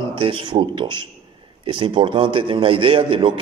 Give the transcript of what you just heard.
Frutos. Es importante tener una idea de lo